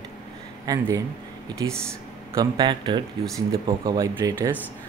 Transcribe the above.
And then it is compacted using the poker vibrators.